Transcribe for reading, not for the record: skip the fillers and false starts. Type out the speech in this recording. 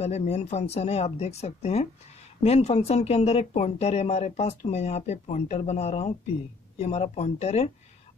पहले main function है, आप देख सकते हैं। मेन फंक्शन के अंदर एक पॉइंटर है हमारे पास, तो मैं यहाँ पे पॉइंटर बना रहा हूँ P, ये हमारा पॉइंटर है।